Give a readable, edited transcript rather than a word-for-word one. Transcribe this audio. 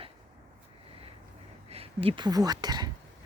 Deep water.